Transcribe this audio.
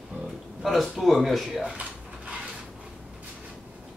他的 stool 有没有血啊？